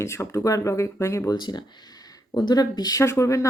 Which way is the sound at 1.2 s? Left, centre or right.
Left.